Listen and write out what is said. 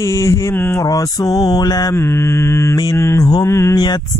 فيهم رسولا منهم.